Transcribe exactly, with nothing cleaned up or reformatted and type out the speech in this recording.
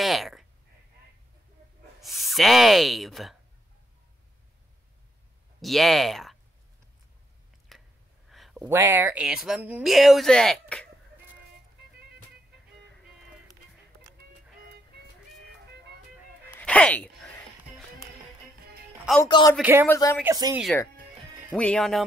There. Save. Yeah. Where is the music? Hey! Oh god, the camera's having a seizure! We are number.